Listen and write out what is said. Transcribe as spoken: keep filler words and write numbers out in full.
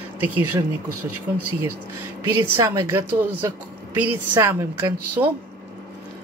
Такие жирные кусочки он съест. Перед самой готов... Перед самым концом.